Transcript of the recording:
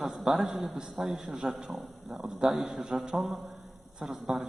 Coraz bardziej jakby staje się rzeczą, oddaje się rzeczom, coraz bardziej.